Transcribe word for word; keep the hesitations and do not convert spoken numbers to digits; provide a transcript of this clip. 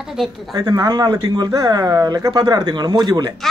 ದೆತ್ತದ. ಆಯ್ತು, ನಾಲ್ ನಾಲ್ ತಿಂಗಳದ ಲೆಕ್ಕ ಪದ್ರಾಡು ತಿಂಗಳು ಮೂಜಿ ಬುಲೆ.